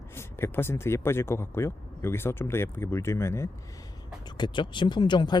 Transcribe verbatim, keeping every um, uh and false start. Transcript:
백 퍼센트 예뻐질 것 같고요. 여기서 좀 더 예쁘게 물들면은 좋겠죠? 신품종.